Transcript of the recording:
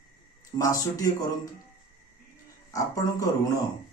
ମାସଟିଏ କରନ୍ତୁ, ଆପଣଙ୍କ ଋଣ।